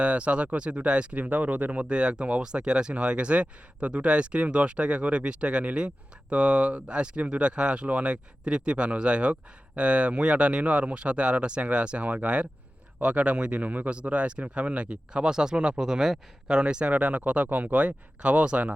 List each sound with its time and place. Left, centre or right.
0.0 s speech: right